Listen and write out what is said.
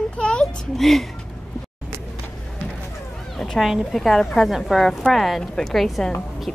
They're trying to pick out a present for a friend, but Grayson keeps